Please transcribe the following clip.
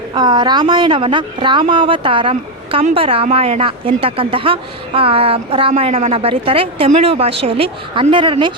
ರಾಮಾಯಣವನ್ನು ರಾಮಾವತಾರಂ ಕಂಬ ರಾಮಾಯಣ ಎಂತಕ್ಕಂತಹ ರಾಮಾಯಣವನ್ನು ಬರೀತಾರೆ ತಮಿಳು ಭಾಷೆಯಲ್ಲಿ 12ನೇ.